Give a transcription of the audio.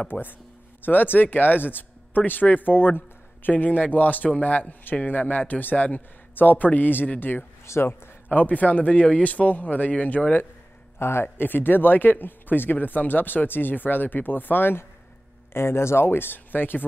Up with. So that's it, guys. It's pretty straightforward. Changing that gloss to a matte, changing that matte to a satin. It's all pretty easy to do. So I hope you found the video useful or that you enjoyed it. If you did like it, please give it a thumbs up so it's easier for other people to find. And as always, thank you for